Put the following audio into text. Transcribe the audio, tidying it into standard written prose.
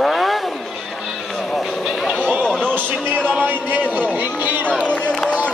Oh, non si tira mai indietro, inchino dietro.